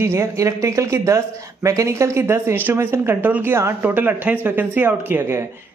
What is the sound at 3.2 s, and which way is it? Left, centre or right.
Speech, right.